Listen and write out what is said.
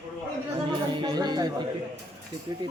आणि तिकीट.